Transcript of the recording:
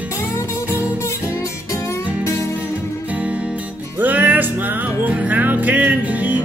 Well, I asked my woman, how can you leave?